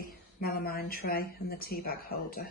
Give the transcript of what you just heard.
melamine tray and the tea bag holder.